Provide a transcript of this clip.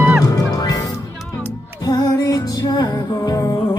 발이 차고.